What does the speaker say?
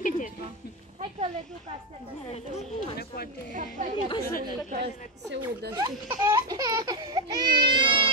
Hai că le duc astea. Poate se udă, știi?